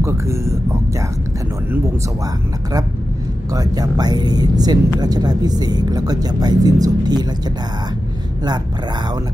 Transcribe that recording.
ก็คือออกจากถนนวงสว่างนะครับ ก็จะไปเส้นรัชดาภิเษกแล้วก็จะไปสิ้นสุดที่รัชดาลาดพร้าวนะ